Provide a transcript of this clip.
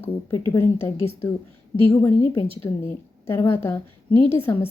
పెట్టుబడిని తగ్గిస్తూ దిగుబడిని పెంచుతుంది. తర్వాత నీటి సమస్య.